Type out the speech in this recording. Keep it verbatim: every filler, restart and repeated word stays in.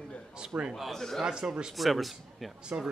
Spring, not Silver Springs. Silver, yeah. Silver.